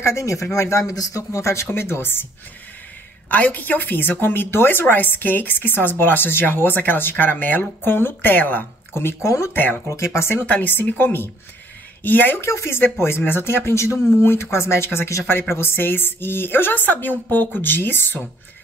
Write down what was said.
Academia. Falei pro meu marido: "Ai, meu Deus, eu tô com vontade de comer doce." Aí, o que que eu fiz? Eu comi dois rice cakes, que são as bolachas de arroz, aquelas de caramelo, com Nutella. Comi com Nutella. Coloquei, passei Nutella em cima e comi. E aí, o que eu fiz depois, meninas? Eu tenho aprendido muito com as médicas aqui, já falei pra vocês. E eu já sabia um pouco disso.